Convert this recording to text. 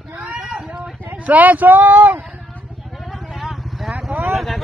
Xe xuống.